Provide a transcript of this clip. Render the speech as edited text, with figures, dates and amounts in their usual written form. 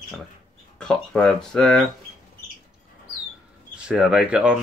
And the cockbirds there. See how they get on.